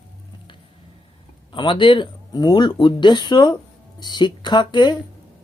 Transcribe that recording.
আমাদের মূল উদ্দেশ্য শিক্ষাকে।